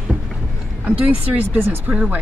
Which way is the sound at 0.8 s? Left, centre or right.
Right.